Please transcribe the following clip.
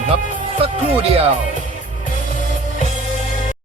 ครับ สักครู่เดียว